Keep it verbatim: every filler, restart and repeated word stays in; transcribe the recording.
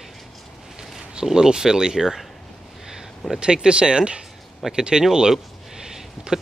It's a little fiddly here. I'm gonna take this end, my continual loop, and put